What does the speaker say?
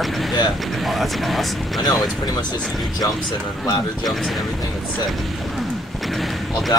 Yeah. Oh, that's awesome. I know, it's pretty much just you do jumps and then ladder jumps and everything. It's sick. I'll